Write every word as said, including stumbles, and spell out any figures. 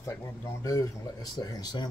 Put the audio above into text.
I think what I'm gonna do is gonna let this sit here and simmer.